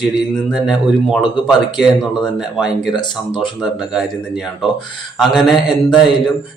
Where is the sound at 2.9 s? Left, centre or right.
Centre.